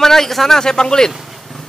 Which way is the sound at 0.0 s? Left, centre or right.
Centre.